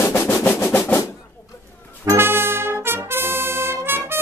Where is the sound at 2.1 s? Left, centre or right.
Right.